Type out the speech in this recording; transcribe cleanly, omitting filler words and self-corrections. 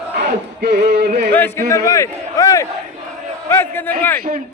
আজকের এই ইস্কান্দার ভাই, ওই ইস্কান্দার ভাই।